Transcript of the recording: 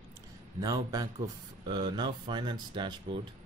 Now Finance dashboard.